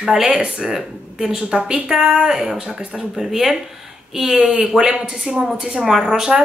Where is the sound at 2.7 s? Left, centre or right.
Right.